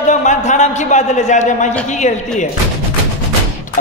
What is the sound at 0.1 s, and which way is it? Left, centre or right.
A man's voice, left.